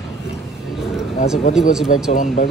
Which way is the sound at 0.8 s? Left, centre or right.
Centre.